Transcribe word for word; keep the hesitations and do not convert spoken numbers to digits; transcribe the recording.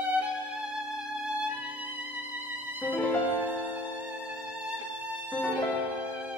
(no speech)